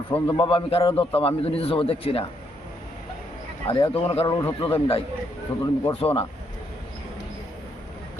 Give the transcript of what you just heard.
সন্দেহভাবে আমি কারো ধরতাম, আমি তো নিজে সব দেখছি না। আর এত কোনো কারণ শত্রুতা আমি নাই, শত্রু আমি করছো না।